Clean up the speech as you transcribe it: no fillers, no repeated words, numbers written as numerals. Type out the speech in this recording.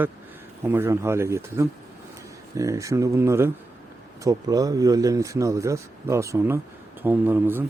Homojen hale getirdim. Şimdi bunları toprağa, viyollerin içine alacağız. Daha sonra tohumlarımızın